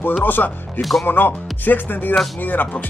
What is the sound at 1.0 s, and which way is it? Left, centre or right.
Speech, left.